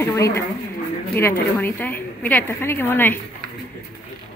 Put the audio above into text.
Qué bonita. Mira esta qué bonita es. Mira esta, Fanny, qué mona es.